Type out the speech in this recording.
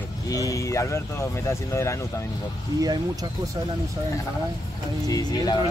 Y Alberto me está haciendo de Lanús también un poco. Y hay muchas cosas de Lanús adentro, ¿eh? Sí, la verdad.